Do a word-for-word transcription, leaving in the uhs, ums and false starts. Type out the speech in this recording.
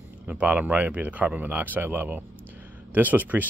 The bottom right would be the carbon monoxide level. This was pre.